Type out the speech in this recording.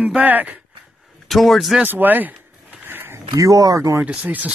Back towards this way, you are going to see some.